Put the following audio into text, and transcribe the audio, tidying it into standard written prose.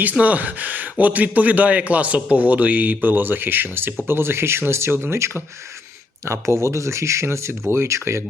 Дійсно, от відповідає класу по воду і пилозахищеності. По пилозахищеності одиничка, а по водозахищеності двоєчка, як.